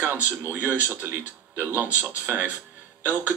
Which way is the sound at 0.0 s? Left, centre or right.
Right.